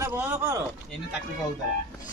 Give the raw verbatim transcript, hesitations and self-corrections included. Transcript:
ବନ୍ଦ କର। ଏଇନେ ତାକୁ କହୁଥିଲା।